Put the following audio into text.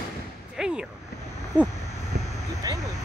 Damn. Whew.